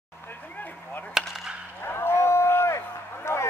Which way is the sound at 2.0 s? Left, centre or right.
Left.